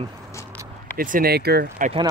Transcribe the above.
It's an acre. I kind of